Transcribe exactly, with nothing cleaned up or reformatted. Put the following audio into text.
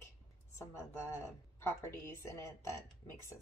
Some of the properties in it that makes it.